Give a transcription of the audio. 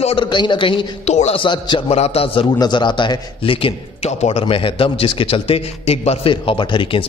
Order कहीं ना कहीं थोड़ा सा चरमराता जरूर नजर आता है, लेकिन टॉप ऑर्डर में है दम, जिसके चलते एक बार फिर हॉबर्ट हरिकेन्स।